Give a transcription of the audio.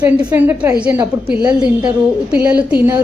డిఫరెంట్గా ట్రై చేయండి. అప్పుడు పిల్లలు తింటారు, పిల్లలు తినరు.